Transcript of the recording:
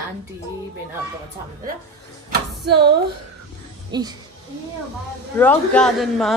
Aunty भेनाहरू छ भनेर। सो रक गार्डनमा।